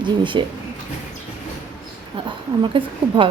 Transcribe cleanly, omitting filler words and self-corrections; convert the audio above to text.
জিনিসে। আমার কাছে খুব ভালো।